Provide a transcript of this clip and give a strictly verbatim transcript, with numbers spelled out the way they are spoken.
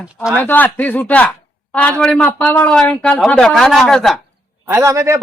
અમે તો આજથી છૂટા. આજ વળી માપવા વાળો આવ્યો ને કાલ છાપવા હવે ડખા ના વાળો. કરતા. હા, તો અમે બે.